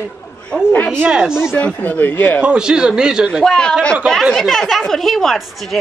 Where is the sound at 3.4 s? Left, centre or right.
Centre.